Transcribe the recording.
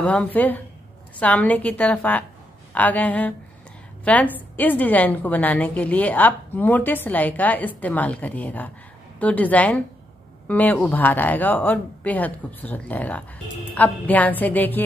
अब हम फिर सामने की तरफ आ गए हैं। फ्रेंड्स, इस डिज़ाइन को बनाने के लिए आप मोटे सिलाई का इस्तेमाल करिएगा तो डिज़ाइन में उभार आएगा और बेहद खूबसूरत लगेगा। अब ध्यान से देखिए।